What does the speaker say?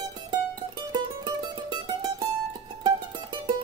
(no speech)